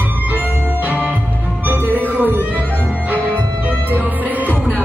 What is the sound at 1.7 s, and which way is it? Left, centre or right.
Music, right.